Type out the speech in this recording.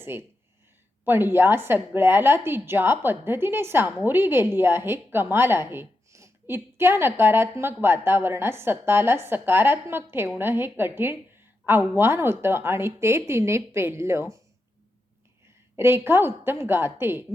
असेल. पण या सगळ्याला ती ज्या पद्धतीने सामोरी गेली आहे, कमाल आहे. इतक्या नकारात्मक वातावरणात स्वतःला सकारात्मक ठेवणं हे कठीण आव्हान होतं आणि ते तिने पेललं. रेखा उत्तम गाते.